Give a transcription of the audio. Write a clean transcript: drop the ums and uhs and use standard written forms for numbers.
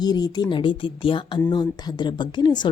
ಈ ರೀತಿ ನಡೀತಿದ್ಯಾ ಅನ್ನುವಂಥದ್ರ ಬಗ್ಗೆ ನೀವು ಸ್ವಲ್ಪ.